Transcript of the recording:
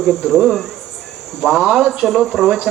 ಹೋಗಿದ್ರು. ಭಾಳ ಚಲೋ ಪ್ರವಚನ.